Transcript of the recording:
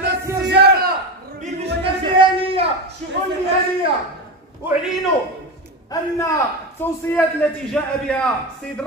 الصياغة باللجنة المهنية، الشؤون المهنية، أعلن أن التوصيات التي جاء بها السيد.